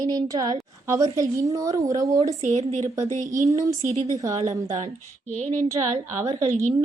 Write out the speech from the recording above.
ஏனென்றால் அவர்கள் இன்னொரு உறவோடு சேர்ந்திருப்பது இன்னும் சிறிது காலம்தான். ஏனென்றால் அவர்கள்.